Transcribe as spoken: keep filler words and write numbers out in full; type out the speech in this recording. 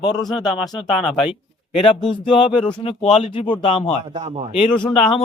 বড় রসুনের দাম আসলে তা না ভাই, এটা বুঝতে হবে রসুনের কোয়ালিটির উপর দাম হয়। দাম হয়। এই রসুনটা আহামরি।